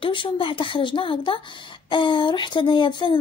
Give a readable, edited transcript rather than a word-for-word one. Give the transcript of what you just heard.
الدوش ومن بعد خرجنا هكذا. رحت انايا.